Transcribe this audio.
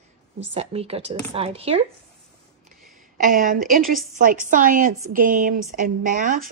I'm gonna set Meeko to the side here. And interests like science, games, and math.